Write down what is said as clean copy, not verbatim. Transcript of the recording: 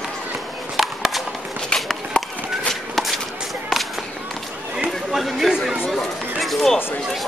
What he means is 6-4.